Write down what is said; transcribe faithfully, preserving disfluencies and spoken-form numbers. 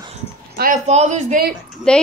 I have Father's Day. Day.